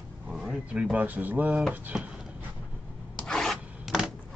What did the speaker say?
All right, 3 boxes left.